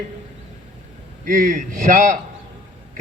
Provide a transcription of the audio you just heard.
ఈ షా.